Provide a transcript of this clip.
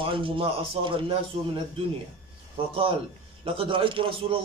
عنه ما أصاب الناس من الدنيا، فقال: لقد رأيت رسول.